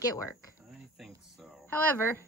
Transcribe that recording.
It work. I think so. However,